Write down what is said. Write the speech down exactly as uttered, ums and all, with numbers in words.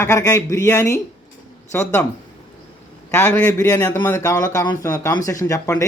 కాకరకాయ బిర్యానీ చూద్దాం. కాకరకాయ బిర్యానీ ఎంతమంది కావాలో comment comment section చెప్పండి.